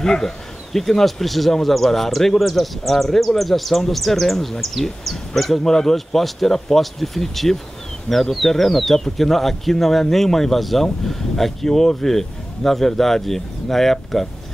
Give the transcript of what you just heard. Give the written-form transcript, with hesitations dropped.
Vida. O que nós precisamos agora? A regularização dos terrenos, né, aqui, para que os moradores possam ter a posse definitiva, né, do terreno, até porque aqui não é nenhuma invasão, aqui houve, na verdade, na época